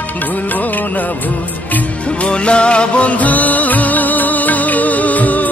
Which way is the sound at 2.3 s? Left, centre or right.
Left.